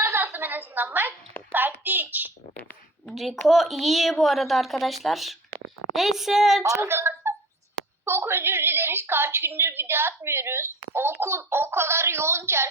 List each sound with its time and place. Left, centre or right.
0.0 s a sound: right
1.5 s a child's voice: right
3.1 s a woman's voice: centre
6.6 s a woman's voice: right